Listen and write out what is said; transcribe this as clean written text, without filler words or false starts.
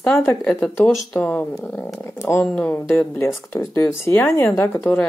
Это то, что он дает блеск, то есть дает сияние, да, которое